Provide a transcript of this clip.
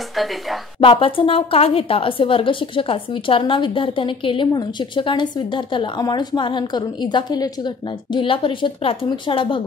देत्या. बापाचं नाव का घेता असे वर्ग शिक्षकास विचारणा विद्यार्थ्याने केले म्हणून शिक्षकानेच विद्यार्थ्याला अमानुष मारहाण करून इजा केल्याची घटना जिल्हा परिषद प्राथमिक शाळा.